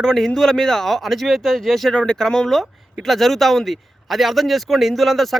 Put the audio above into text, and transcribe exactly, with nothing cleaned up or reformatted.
హిందువుల మీద అణచివేత చేసేటువంటి క్రమంలో ఇట్లా జరుగుతూ ఉంది. అది అర్థం చేసుకోండి హిందువులందరూ.